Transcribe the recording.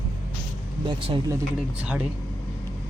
Back साईडला तिकडे एक झाड आहे.